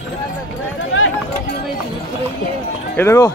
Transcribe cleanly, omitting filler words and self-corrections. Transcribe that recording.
ये देखो।